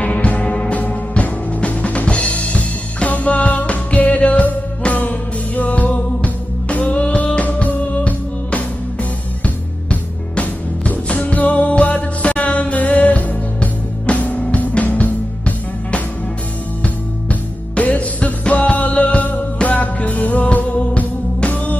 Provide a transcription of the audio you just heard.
Come on, get up, Romeo. Oh, don't you know what the time is? It's the fall of rock and roll.